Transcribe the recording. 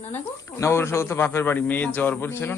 না গো? না, ওর তো বাপের বাড়ি, মেয়ের জ্বর বলছিল।